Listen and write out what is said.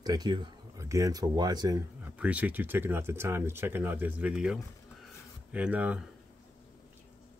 Thank you again for watching. I appreciate you taking out the time to checking out this video. And